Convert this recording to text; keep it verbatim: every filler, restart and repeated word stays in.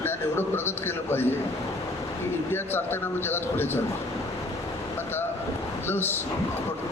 ज्ञान एवढं प्रगत केलं पाहिजे की इंडियात चालताना मग जगात कुठे चालतं. आता लस आपण.